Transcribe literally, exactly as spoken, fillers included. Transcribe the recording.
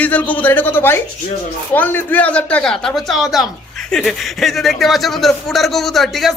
Diesel কবুতর, এটা কত ভাই? অনলি দুই হাজার টাকা। তারপর চাওয়া দাম। এই যে দেখতে পাচ্ছেন বন্ধুরা, পুটার কবুতর, ঠিক আছে।